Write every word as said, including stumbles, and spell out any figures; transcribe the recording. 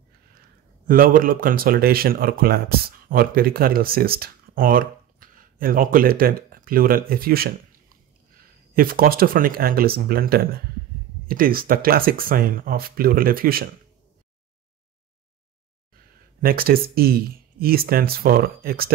Lower lobe consolidation or collapse, or pericardial cyst, or a loculated pleural effusion. If costophrenic angle is blunted, it is the classic sign of pleural effusion. Next is E. E stands for external.